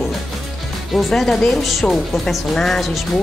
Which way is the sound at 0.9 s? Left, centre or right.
Centre.